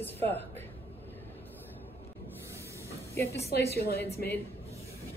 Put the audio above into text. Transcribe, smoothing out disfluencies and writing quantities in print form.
As fuck. You have to slice your lion's mane.